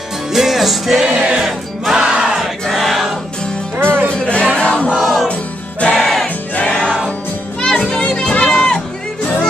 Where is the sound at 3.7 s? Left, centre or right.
Right.